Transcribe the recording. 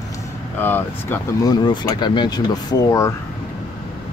It's got the moonroof like I mentioned before.